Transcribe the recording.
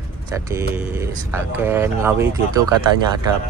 Jadi Sragen, Ngawi gitu katanya ada.